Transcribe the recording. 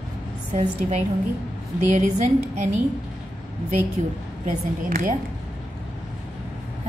Cells divide होंगी। There isn't any vacuole present in there.